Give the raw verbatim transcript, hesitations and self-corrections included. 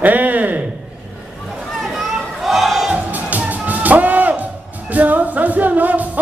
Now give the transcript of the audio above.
哎，好，陈建荣。